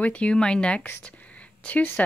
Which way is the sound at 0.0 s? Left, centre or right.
Centre.